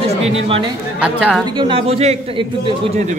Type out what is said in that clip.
নির্মাণে। আচ্ছা, যদি কেউ না বোঝে একটু বুঝিয়ে দেবে।